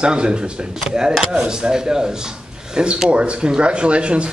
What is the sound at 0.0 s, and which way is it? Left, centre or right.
Speech, right.